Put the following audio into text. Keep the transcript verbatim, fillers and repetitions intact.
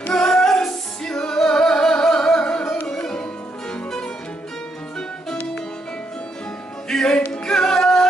Cada cidade e em cada.